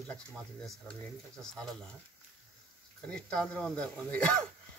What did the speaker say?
8 ಲಕ್ಷ ಮಾತ್ರ ಇದೆ ಸರ್. ಅದು 8 ಲಕ್ಷ ಸಾಲಲ್ಲ. ಕನಿಷ್ಠ ಅಂದರೆ ಒಂದು ಒಂದು.